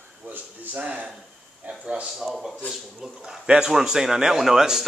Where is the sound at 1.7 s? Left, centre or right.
Centre.